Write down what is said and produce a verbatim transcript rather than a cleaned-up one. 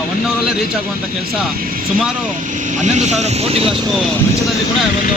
One ಅವರಲ್ಲೇ reach ಆಗುವಂಥ ಕೆಲಸ ಸುಮಾರು ಹನ್ನೊಂದು ಸಾವಿರ ಕೋಟಿಗಳಷ್ಟು ವೆಚ್ಚದಲ್ಲಿ ಕೂಡ ಒಂದು.